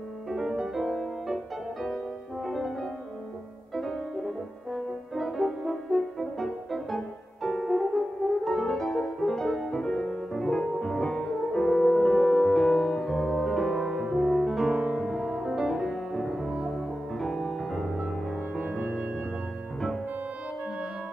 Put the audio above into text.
(no speech)